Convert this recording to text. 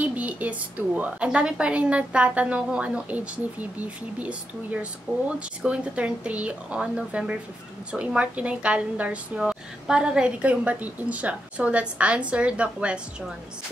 Phoebe is 2. Ang dami pa rin nagtatanong kung anong age ni Phoebe. Phoebe is 2 years old. She's going to turn 3 on November 15. So, i-mark nyo na yung calendars nyo para ready kayong batiin siya. So, let's answer the questions.